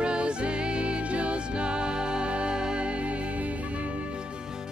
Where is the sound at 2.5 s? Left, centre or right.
Right.